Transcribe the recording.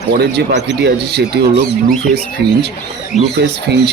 পরের যে পাখিটি আছে সেটি হলো blue face finch. Blue face finch.